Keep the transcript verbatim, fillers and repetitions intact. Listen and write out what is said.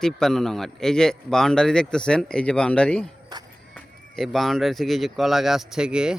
তিপ্পান্ন নং ওয়ার্ড। এই যে বাউন্ডারি দেখতেছেন, এই যে বাউন্ডারি, এই বাউন্ডারি থেকে এই যে কলা গাছ থেকে।